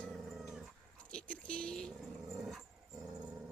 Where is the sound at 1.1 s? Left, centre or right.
Centre.